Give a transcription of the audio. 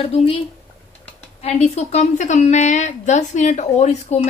कर दूंगी एंड इसको कम से कम मैं 10 मिनट और इसको।